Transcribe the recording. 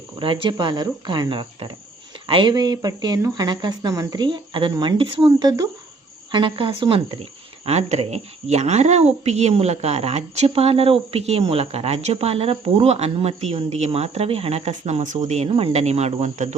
ರಾಜ್ಯಪಾಲರು ಕಾರಣರಾಗ್ತಾರೆ. ಆಯವ್ಯಯ ಪಟ್ಟಿಯನ್ನು ಹಣಕಾಸಿನ ಮಂತ್ರಿ, ಅದನ್ನು ಮಂಡಿಸುವಂಥದ್ದು ಹಣಕಾಸು ಮಂತ್ರಿ. ಆದರೆ ಯಾರ ಒಪ್ಪಿಗೆಯ ಮೂಲಕ? ರಾಜ್ಯಪಾಲರ ಒಪ್ಪಿಗೆಯ ಮೂಲಕ, ರಾಜ್ಯಪಾಲರ ಪೂರ್ವ ಅನುಮತಿಯೊಂದಿಗೆ ಮಾತ್ರವೇ ಹಣಕಾಸಿನ ಮಸೂದೆಯನ್ನು ಮಂಡನೆ ಮಾಡುವಂಥದ್ದು.